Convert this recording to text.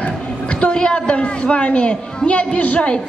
Кто рядом с вами, не обижайте.